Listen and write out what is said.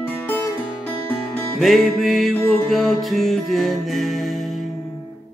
Maybe we'll go to the name.